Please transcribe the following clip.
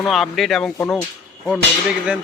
Update এবং কোনো notification.